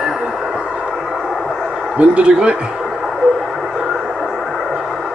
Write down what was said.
22 degrés.